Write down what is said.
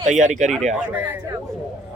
તૈયારી કરી રહ્યા છો?